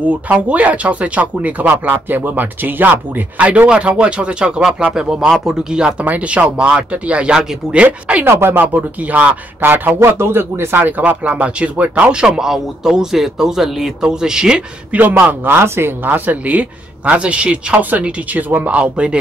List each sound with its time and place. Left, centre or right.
0.0 s speech: right
1.9 s speech: right
3.3 s speech: right
6.0 s speech: right
8.3 s speech: right
8.7 s speech: right
9.6 s speech: right
9.9 s speech: right
10.8 s speech: right
12.3 s speech: centre
14.9 s speech: right
15.4 s speech: right
18.0 s speech: right
18.8 s speech: right